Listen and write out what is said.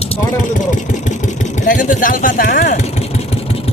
এটা কিন্তু জাল পাতা, হ্যাঁ।